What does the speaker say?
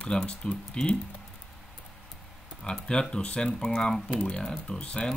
Program studi ada dosen pengampu ya, dosen.